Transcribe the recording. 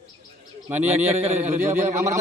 মানে আমার।